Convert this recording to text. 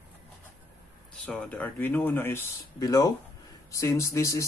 So the Arduino Uno is below. Since this is